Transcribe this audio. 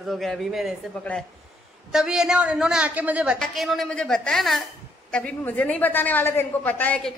हो गया। अभी मैंने ऐसे पकड़ा है, तभी इन्होंने आके मुझे बता के इन्होंने मुझे बताया ना, तभी भी मुझे नहीं बताने वाले थे। इनको पता है कि।